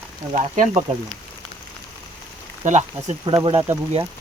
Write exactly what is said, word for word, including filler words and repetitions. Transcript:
राख्यान पकडलं. चला, असंच फटाफट आता बघूया.